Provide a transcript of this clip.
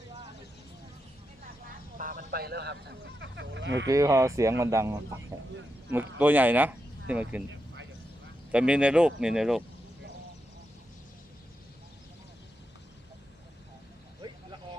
ปลามันไปแล้วครับ เมื่อกี้พอเสียงมันดังมันไป มันตัวใหญ่นะที่มากิน แต่มีในรูปมีในรูป